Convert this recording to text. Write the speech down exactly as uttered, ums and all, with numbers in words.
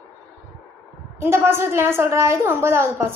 இந்த பாசுரத்தில் என்ன சொல்றா? இது ஒன்பதாவது பாசுரம்.